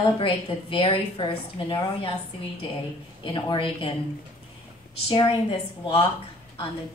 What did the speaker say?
Celebrate the very first Minoru Yasui Day in Oregon, sharing this walk on the